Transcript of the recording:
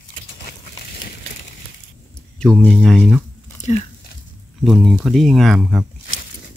จุ่มใหญ่ๆ เนาะ จ้ะ รุ่นนี้พอดีงามครับ